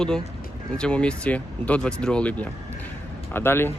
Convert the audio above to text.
Буду на цьому місці до 22 липня. А далі.